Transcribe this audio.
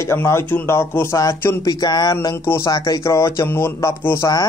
អំណោយជូនដល់គ្រួសារជនពិការនិងគ្រួសារក្រីក្រចំនួន10គ្រួសារ។